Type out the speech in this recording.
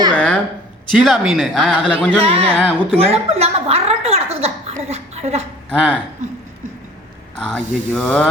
சீலா மீன் அதில் கொஞ்சம் எண்ணெய் ஊற்றுங்க. குழம்பு இல்லாம வறண்டு கிடக்குதுங்க. அடடா அடடா. ஐயோ.